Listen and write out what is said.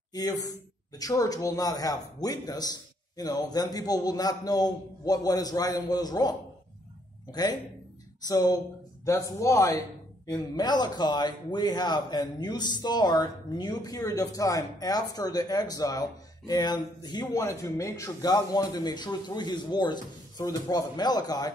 If the church will not have witness, then people will not know what is right and what is wrong. Okay? So that's why in Malachi we have a new start, new period of time after the exile, and he wanted to make sure, God wanted to make sure through his words, through the prophet Malachi,